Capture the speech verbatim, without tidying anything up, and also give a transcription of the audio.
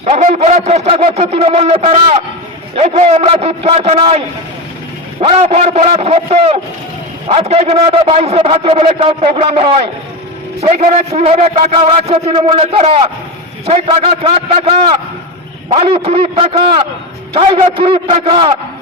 দখল করার চেষ্টা করছে তৃণমূল নেতারা, একেও আমরা ধিক্কার জানাই। বরাবর বলার সত্ত্বেও আজকে এখানে একটা বাইশে ভাদ্র বলে একটা প্রোগ্রাম হয়, সেইখানে কিভাবে টাকা ওড়াচ্ছে তৃণমূল নেতারা, সেই টাকা কার টাকা? বালি চুরির টাকা, জায়গা চুরির টাকা।